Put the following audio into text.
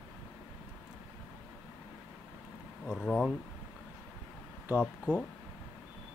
Wrong, तो आपको।